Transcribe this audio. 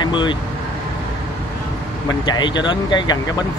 20. Mình chạy cho đến cái gần cái bến.